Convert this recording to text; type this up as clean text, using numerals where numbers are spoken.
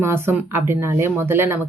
மாதம் அப்படின்னாலே முதல்ல நமக்கு.